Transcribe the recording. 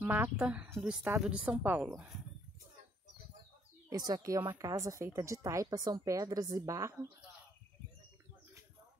Mata do estado de São Paulo. Isso aqui é uma casa feita de taipa, são pedras e barro.